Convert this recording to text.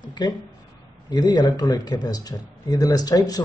Okay, இது electrolyte capacitor. இதில் stripes.